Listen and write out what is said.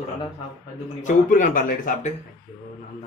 இது பண்ணி. சரி, உப்பு இருக்கான்னு பாரு, லைட்டு சாப்பிட்டு. ஐயோ, நான்.